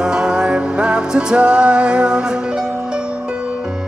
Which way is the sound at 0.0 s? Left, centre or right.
Centre.